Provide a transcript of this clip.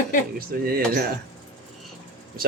Gusto niya yan, ha?